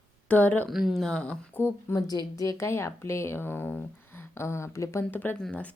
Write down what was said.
तर खूप म्हणजे जे काही आपले पंतप्रधान.